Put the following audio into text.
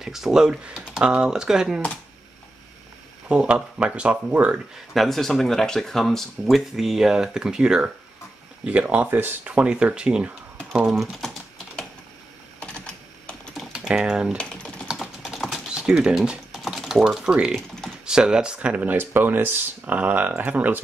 Takes to load. Let's go ahead and pull up Microsoft Word. Now this is something that actually comes with the computer. You get Office 2013 Home and Student for free. So that's kind of a nice bonus. I haven't really